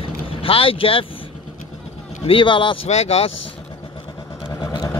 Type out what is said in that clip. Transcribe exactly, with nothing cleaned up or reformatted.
Hi Jeff! Viva Las Vegas!